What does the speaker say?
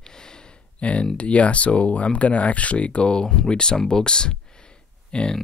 And yeah, so I'm gonna actually go read some books and.